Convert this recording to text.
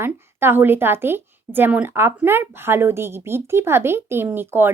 তাহলে তাতে যেমন আপনার ভালো দিক বৃদ্ধি পাবে, তেমনি।